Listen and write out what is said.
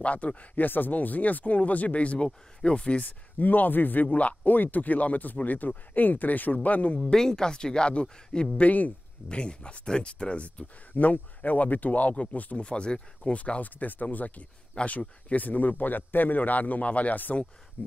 4 e essas mãozinhas com luvas de beisebol, eu fiz 9,8 km por litro em trecho urbano, bem castigado e bem bastante trânsito. Não é o habitual que eu costumo fazer com os carros que testamos aqui. Acho que esse número pode até melhorar numa avaliação.